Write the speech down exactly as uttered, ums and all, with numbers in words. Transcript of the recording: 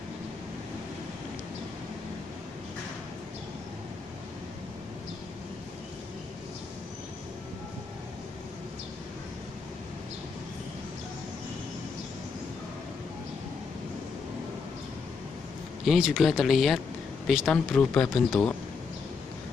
Ini juga terlihat piston berubah bentuk.